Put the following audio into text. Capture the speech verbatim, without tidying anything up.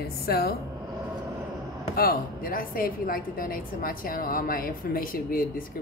So, oh, did I say if you'd like to donate to my channel, all my information will be in the description.